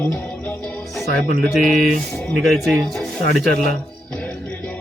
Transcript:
साहेब म्हणले ते निघायचे 4:30ला.